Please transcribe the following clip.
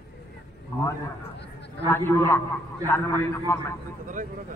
और Rajiv 4 number uniform में।